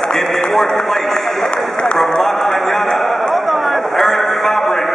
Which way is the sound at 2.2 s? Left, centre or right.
Centre.